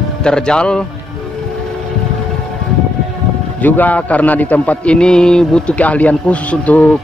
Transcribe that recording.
terjal. Juga karena di tempat ini butuh keahlian khusus untuk